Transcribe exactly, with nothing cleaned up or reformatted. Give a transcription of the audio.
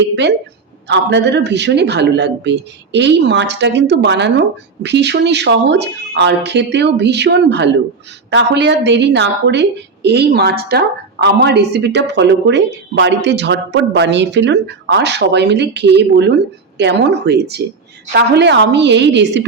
দেখবেন আপনাদেরও ভীষণই ভালো লাগবে। এই মাছটা কিন্তু বানানো ভীষণই সহজ আর খেতেও ভীষণ ভালো। তাহলে আর দেরি না করে এই মাছটা আমার রেসিপিটা ফলো করে বাড়িতে ঝটপট বানিয়ে ফেলুন আর সবাই মিলে খেয়ে বলুন কেমন হয়েছে। তাহলে আমি এই রেসিপি।